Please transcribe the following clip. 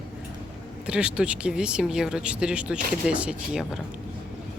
Три штучки 8 євро, 4 штучки 10 євро.